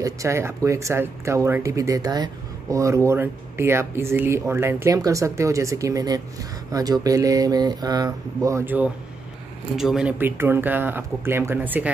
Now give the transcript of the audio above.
अच्छा है, आपको 1 साल का वारंटी भी देता है और वारंटी आप easily online claim कर सकते हो। जैसे कि मैंने जो पहले मैं जो मैंने पेट्रोन का आपको क्लेम करना सिखाया।